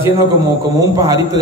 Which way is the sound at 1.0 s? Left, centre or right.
Centre.